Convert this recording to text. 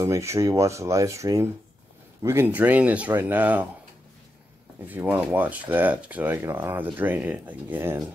So make sure you watch the live stream. We can drain this right now if you want to watch that, because I don't have to drain it again.